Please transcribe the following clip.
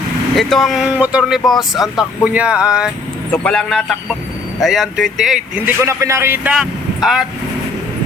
Ito ang motor ni boss, ang takbo niya ay ito pa lang natakbo. Ayan, 28. Hindi ko na pinakita. At